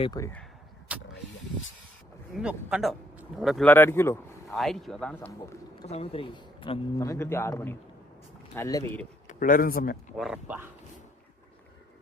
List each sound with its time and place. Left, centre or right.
0.0 s a man's voice: centre
0.9 s vehicle: centre
2.3 s speech: centre
4.4 s speech: centre
5.8 s a man's voice: left; by 9.0 s centre
9.2 s speech: left
10.2 s speech: centre